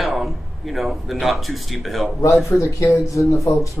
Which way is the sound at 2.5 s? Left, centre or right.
Left.